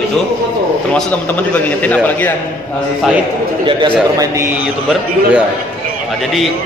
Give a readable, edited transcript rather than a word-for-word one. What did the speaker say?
Itu termasuk teman-teman juga ngingetin, apalagi yang Said dia biasa bermain di YouTuber. Nah, jadi.